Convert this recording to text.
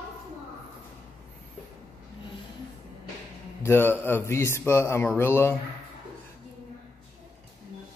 The Avispa Amarilla.